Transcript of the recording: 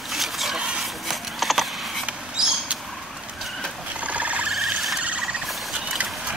Dat schot.